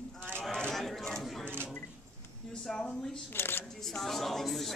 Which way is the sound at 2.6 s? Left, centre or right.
Centre.